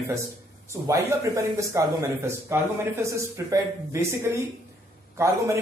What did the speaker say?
Manifest. So while you are preparing this cargo manifest, cargo manifest is prepared basically, cargo